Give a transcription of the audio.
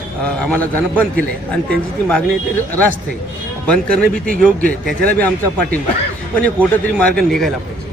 आम्हाला जाणं बंद केलं आहे आणि त्यांची ती मागणी ते रास्त आहे. बंद करणं बी ते योग्य आहे, त्याच्याला बी आमचा पाठिंबा आहे. पण हे कुठंतरी मार्ग निघायला पाहिजे.